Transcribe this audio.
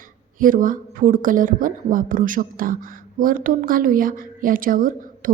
हिरवा food colour पण वापरू शकता. वरतून घालूया याच्यावर.